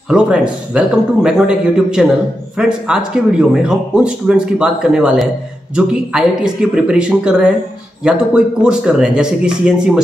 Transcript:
Hello friends, welcome to Mechnotech YouTube channel. Friends, आज के video में हम उन स्टूडेंट्स की बात करने वाले हैं जो कि IELTS की प्रिपरेशन कर रहे हैं या तो कोई कोर्स कर रहे हैं, जैसे कि CNC।